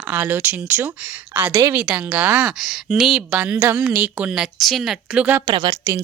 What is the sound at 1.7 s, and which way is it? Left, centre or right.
Speech, right.